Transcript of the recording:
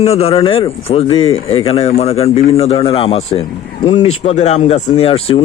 বিভিন্ন ধরনের ফজলি এখানে মনে করেন বিভিন্ন ধরনের আম আছে। 19 পদের আম গাছ নিয়ে আসছি।